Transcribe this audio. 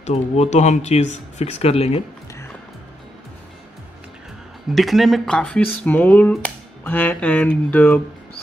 तो वो तो हम चीज़ फिक्स कर लेंगे। दिखने में काफ़ी स्मॉल है एंड।